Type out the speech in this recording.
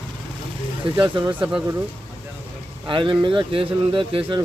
శిఖా వ్యవస్థాపకుడు. ఆయన మీద కేసులు ఉండే కేసులను.